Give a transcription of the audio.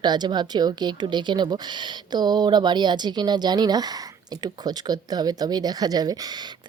আছে, ভাবছি ওকে একটু ডেকে নেব। তো ওরা বাড়ি আছে কি না জানি না, একটু খোঁজ করতে হবে, তবেই দেখা যাবে। তো।